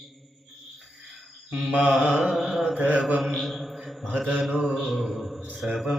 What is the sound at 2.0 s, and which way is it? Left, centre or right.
Carnatic music, centre.